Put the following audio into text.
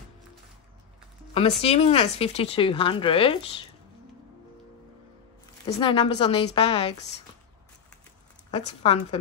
I'm assuming that's 5200. There's no numbers on these bags. That's fun for